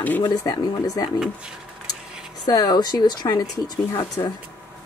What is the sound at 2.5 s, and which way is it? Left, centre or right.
Speech, left.